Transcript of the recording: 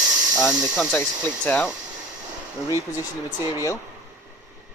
And the contacts are clicked out. We reposition the material.